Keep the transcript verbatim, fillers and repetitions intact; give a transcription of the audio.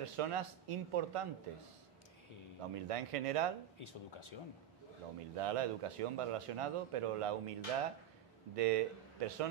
Personas importantes. Y, La humildad en general, y su educación. La humildad, la educación va relacionado, pero la humildad de personas.